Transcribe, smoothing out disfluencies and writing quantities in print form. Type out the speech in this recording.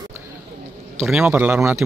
Torniamo a parlare un attimo.